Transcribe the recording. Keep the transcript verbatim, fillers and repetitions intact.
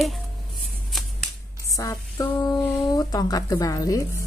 Satu tongkat kebalik.